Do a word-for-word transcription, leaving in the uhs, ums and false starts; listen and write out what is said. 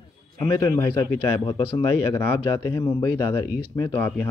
हमें तो इन भाई साहब की चाय बहुत पसंद आई। अगर आप जाते हैं मुंबई दादर ईस्ट में तो आप यहाँ।